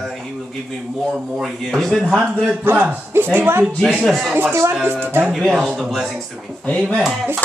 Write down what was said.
He will give me more and more years. Even 100 plus. Thank you, Jesus. Thank you so much. 51, And Thank you for all the blessings to me. Amen.